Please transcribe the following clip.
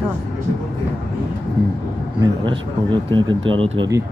Mira, ¿ves? Porque tiene que entrar otro aquí.